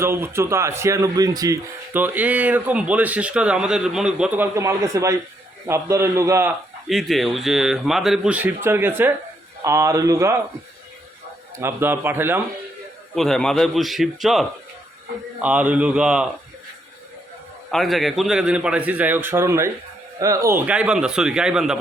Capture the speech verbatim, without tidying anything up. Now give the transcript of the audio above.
উচ্চতা ছিয়ানব্বই ইঞ্চি। তো এইরকম বলে শেষ করা যায়। আমাদের মনে গতকালকে মাল গেছে ভাই আপনার লোগা ইতে, ওই যে মাদারীপুর শিবচর গেছে। আর লোগা আপনার পাঠাইলাম কোথায়, মাদারীপুর শিবচর আর লোগা আরেক জায়গায়, কোন জায়গায় যিনি পাঠাইছি যাই হোক স্মরণ নাই। ও গাইবান্ধা, সরি গাইবান্ধা।